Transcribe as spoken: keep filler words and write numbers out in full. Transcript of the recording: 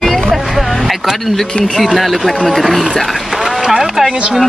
I got in looking cute, now I look like a margarita.